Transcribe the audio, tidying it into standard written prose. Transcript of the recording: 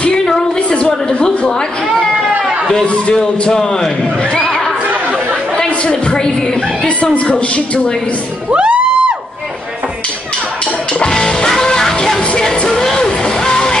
Funeral, this is what it'd look like. There's still time. Thanks for the preview. This song's called Shit to Lose. Woo! I like how shit to lose.